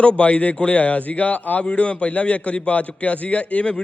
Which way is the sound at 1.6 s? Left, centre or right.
Left.